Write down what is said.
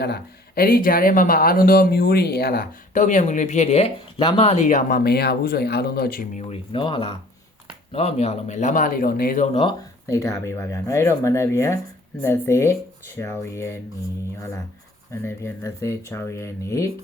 ဟာလားအဲ့ဒီကြားထဲမှာမှအားလုံးသောမျိုးတွေဟာလားတုံ့ပြန်မှုလေးဖြစ်တဲ့လမလေးတောင်မှမရဘူးဆိုရင်အားလုံးသောချီမျိုးတွေနော်ဟာလားနော်မျိုးအားလုံးပဲလမလေးတော့အနည်းဆုံးတော့နှိပ်ထားပေးပါဗျာနော်အဲ့တော့မနက်ဖြန်26ရက်နေ့ဟာလားမနက်ဖြန်26ရက်နေ့။